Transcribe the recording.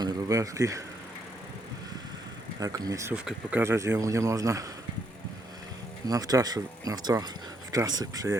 Lubelski. Taką miejscówkę pokazać jemu nie można. Na wczasy przyjechać.